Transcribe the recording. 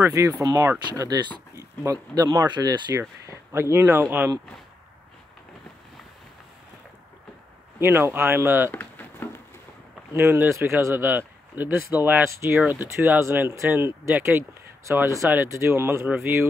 Review for March of this year. Like, you know, I'm doing this because of this is the last year of the 2010 decade, so I decided to do a month review.